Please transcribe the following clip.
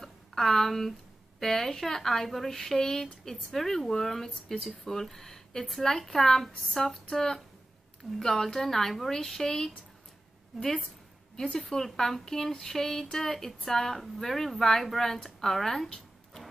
Beige ivory shade. It's very warm, it's beautiful. It's like a soft golden ivory shade. This beautiful pumpkin shade, it's a very vibrant orange.